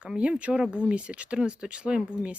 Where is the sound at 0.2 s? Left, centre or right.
Right.